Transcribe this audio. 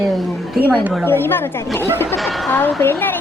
되게 많이 들어올라가. 이거 2만 원짜리. 아우, 그 옛날에.